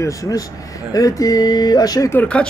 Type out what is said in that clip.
Diyorsunuz. Evet, aşağı yukarı kaç